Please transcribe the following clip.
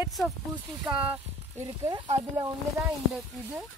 Types of பூசணிக்காய் இருக்குது. அதில் ஒன்று தான் இந்த இது.